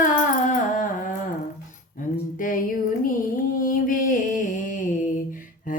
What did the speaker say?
అంతయు నీవే.